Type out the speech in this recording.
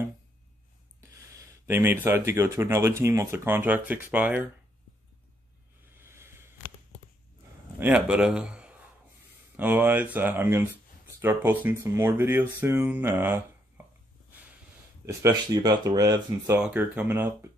They may decide to go to another team once their contracts expire. Yeah, but otherwise, I'm going to start posting some more videos soon, especially about the Revs and soccer coming up.